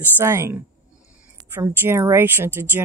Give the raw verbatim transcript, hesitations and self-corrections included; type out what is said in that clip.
The same from generation to generation.